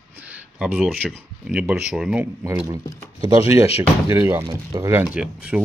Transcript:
Обзорчик небольшой. Ну, говорю, блин, даже ящик деревянный. Гляньте, все.